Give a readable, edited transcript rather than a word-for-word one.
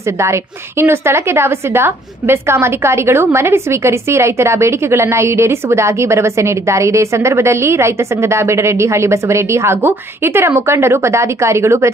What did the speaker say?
ಇನ್ನು ಸ್ಥಳಕ್ಕೆ ಧಾವಿಸಿದ ಬೆಸ್ಕಾಂ ಅಧಿಕಾರಿಗಳು ಮನವಿ ಸ್ವೀಕರಿಸಿ ರೈತರ ಬೇಡಿಕೆಗಳನ್ನು ಈಡೇರಿಸುವುದಾಗಿ ಭರವಸೆ ನೀಡಿದ್ದಾರೆ. ಇದೇ ಸಂದರ್ಭದಲ್ಲಿ ರೈತ ಸಂಘದ ಬೇಡರೆಡ್ಡಿಹಳ್ಳಿ ಬಸವರೆಡ್ಡಿ ಹಾಗೂ ಇತರ ಮುಖಂಡರು, ಪದಾಧಿಕಾರಿಗಳು.